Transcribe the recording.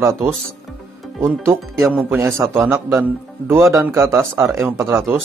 Untuk yang mempunyai satu anak dan dua dan ke atas RM400.